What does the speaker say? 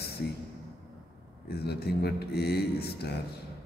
C is nothing but A star.